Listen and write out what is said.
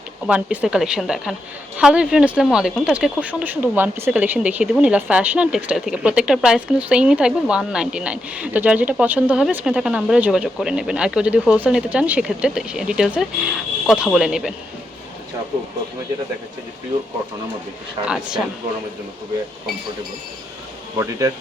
One পিসের collection দেখান। Hello everyone, আসসালামু আলাইকুম। তো আজকে খুব সুন্দর সুন্দর ওয়ান পিসের কালেকশন দেখিয়ে দেবো নীলা fashion and textile থেকে। প্রত্যেকটার প্রাইস কিন্তু সেমই থাকবে, 199। তো যার যেটা পছন্দ হবে, স্ক্রিনে থাকা নাম্বারে যোগাযোগ করে নেবেন। আর কেউ যদি হোলসেল নিতে চান, সেক্ষেত্রে ডিটেলসে কথা বলে নেবেন। আচ্ছা আপু, প্রথমে যেটা দেখাচ্ছে যে পিওর কটনের মধ্যে শার্ট, গরমের জন্য খুবই কমফোর্টেবল। বডিটার।